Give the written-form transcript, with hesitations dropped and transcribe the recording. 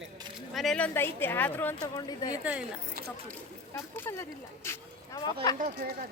ಮನೇಲಿ ಒಂದು ಐತೆ, ಆದ್ರೂ ಒಂದು ತಗೊಂಡಿದ್ದೆ. ಇಲ್ಲ, ಕಪ್ಪು. ಕಪ್ಪು ಕಲರ್ ಇಲ್ಲ. ನಮ್ಮಪ್ಪ.